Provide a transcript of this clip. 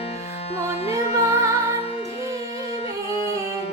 মন বান্ধিবে।